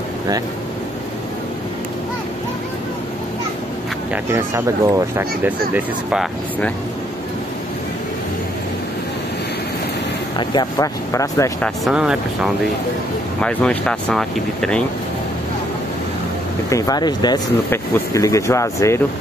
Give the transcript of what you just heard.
né? Que a criançada gosta aqui desses parques, né? Aqui é a praça da estação, né, pessoal? Onde mais uma estação aqui de trem. E tem várias dessas no percurso que liga Juazeiro.